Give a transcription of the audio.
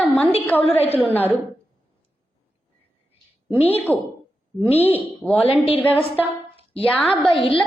మంది కౌలు రైతులు ఉన్నారు. మీకు మీ వాలంటీర్ వ్యవస్థ 50 ఇళ్ల.